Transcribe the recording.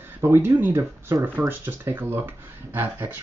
But we do need to sort of first just take a look at